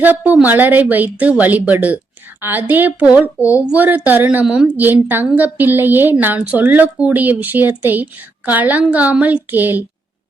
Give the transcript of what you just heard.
சிகப்பு மலரை வைத்து வழிபடு. அதேபோல் ஒவ்வொரு தருணமும் என் தங்க பிள்ளையே, நான் சொல்லக்கூடிய விஷயத்தை கலங்காமல் கேள்.